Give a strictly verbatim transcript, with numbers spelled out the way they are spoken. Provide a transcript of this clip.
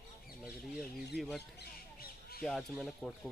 लग रही है अभी भी, बट क्या आज मैंने कोट को।